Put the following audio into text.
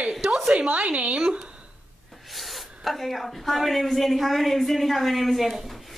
Don't say my name. Okay, I got one. Hi, my name is Annie. Hi, my name is Annie. Hi, my name is Annie.